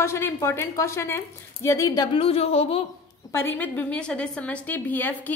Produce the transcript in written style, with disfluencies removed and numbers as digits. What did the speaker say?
Question important question है। यदि W जो हो वो परिमित विमीय सदिश समष्टि VF की